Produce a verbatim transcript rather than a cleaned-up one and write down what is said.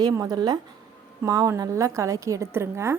முதல்ல மாவை நல்லா கலக்கி எடுத்துருங்க.